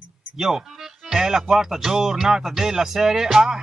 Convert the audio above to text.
Yo, è la quarta giornata della Serie A.